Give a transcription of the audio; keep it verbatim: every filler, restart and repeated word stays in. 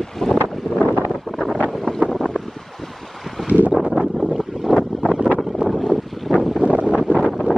(no speech)